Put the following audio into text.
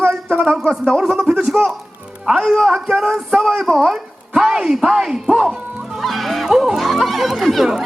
자가 나올 것 같습니다. 오른손 높이 드시고 아이와 함께하는 서바이벌 가위바위보! 오! 딱 3분 됐어요.